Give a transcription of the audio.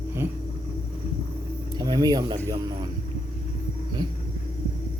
ทำไมไม่ยอมหลับยอมนอน